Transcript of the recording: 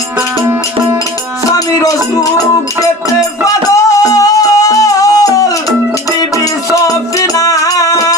স্বামীর সুখেতে পাগল বিবি সফিনা।